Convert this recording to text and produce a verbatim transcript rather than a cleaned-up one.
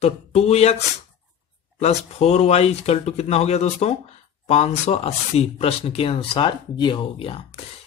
तो two x plus four y equal to कितना हो गया दोस्तों, पाँच सौ अस्सी, प्रश्न के अनुसार ये हो गया।